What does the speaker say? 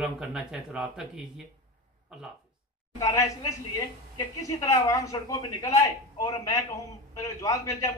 करना चाहें तो राब्ता कीजिए। अल्लाह हाफ़िज़। कर रहा है इसलिए कि किसी तरह आवाम सड़कों पर निकल आए और मैं कहूँ मेरे जवाब मिल जाए।